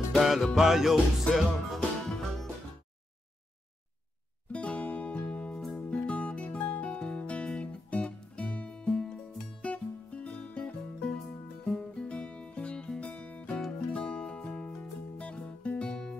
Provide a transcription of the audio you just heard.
Valley by yourself.